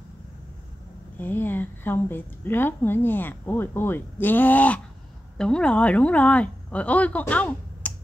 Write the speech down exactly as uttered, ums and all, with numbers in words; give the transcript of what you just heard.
Để không bị rớt nữa nha. Ui ui, yeah. Đúng rồi, đúng rồi. Ôi ôi con ong.